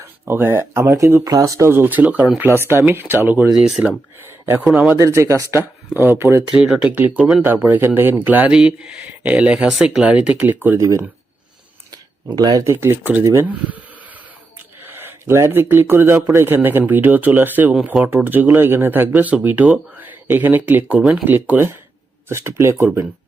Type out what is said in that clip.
ওকে, আমার কিন্তু ফ্ল্যাশটাও জ্বলছিল, কারণ ফ্ল্যাশটা আমি চালু করে দিয়েছিলাম। এখন আমাদের যে কাজটা, পরে থ্রি ডটে ক্লিক করবেন, তারপর এখানে দেখেন গ্যালারি লেখা আছে, গ্যালারিতে ক্লিক করে দিবেন। গ্যালারিতে ক্লিক করে দিবেন। গ্যালারিতে ক্লিক করে দেওয়ার পরে এখানে দেখেন ভিডিও চলে আসছে এবং ফটোর যেগুলো এখানে থাকবে। সো ভিডিও এখানে ক্লিক করবেন, ক্লিক করে জাস্ট প্লে করবেন।